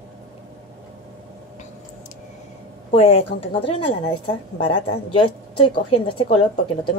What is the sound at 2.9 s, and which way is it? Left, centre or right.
Speech, left.